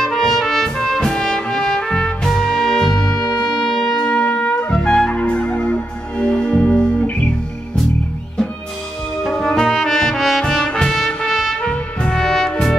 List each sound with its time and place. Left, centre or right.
0.0 s trumpet: centre; by 6.2 s left
6.2 s music: centre
9.2 s brass instrument: centre